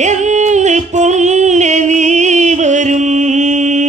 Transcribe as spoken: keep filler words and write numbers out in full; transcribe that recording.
എന്ന് പൊന്നെ നീ വരും.